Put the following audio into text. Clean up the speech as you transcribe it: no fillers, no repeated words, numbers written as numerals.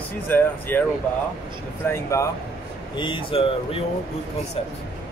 See there, the Aerobar, the flying bar, is a real good concept.